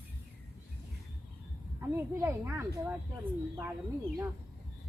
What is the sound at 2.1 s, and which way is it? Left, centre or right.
Speech, centre.